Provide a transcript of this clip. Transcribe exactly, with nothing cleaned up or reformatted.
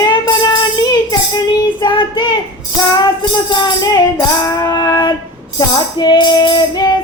ઢેબરાની ચટણી સાથે છાસ મસાલેદાર, સાથે.